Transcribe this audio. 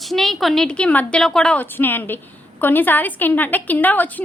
వచ్చినాయి, కొన్నిటికి మధ్యలో కూడా వచ్చినాయండి. కొన్ని శారీస్కి ఏంటంటే కింద వచ్చిన.